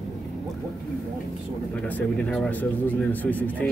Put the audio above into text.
Like I said, we didn't have ourselves losing in the Sweet 16.